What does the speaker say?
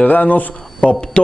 Ciudadanos optó.